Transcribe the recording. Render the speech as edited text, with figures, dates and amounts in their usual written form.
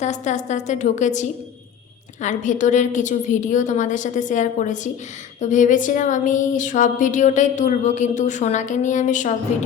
আস্তে আস্তে আস্তে ঢুকেছি আর ভেতরের কিছু ভিডিও তোমাদের সাথে শেয়ার করেছি। তো ভেবেছিলাম আমি সব ভিডিওটাই তুলবো, কিন্তু সোনাকে নিয়ে আমি সব ভিডিও।